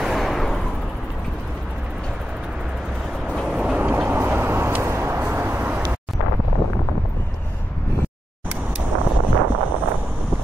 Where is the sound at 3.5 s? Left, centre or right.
Centre.